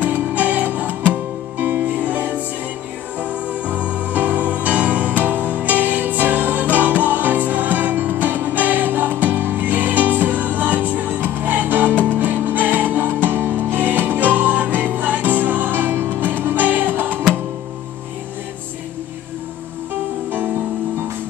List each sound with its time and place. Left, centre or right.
0.0 s music: right
20.2 s music: right